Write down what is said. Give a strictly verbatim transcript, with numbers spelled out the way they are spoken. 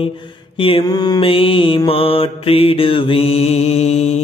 எம்மை மாற்றிடுவீர்.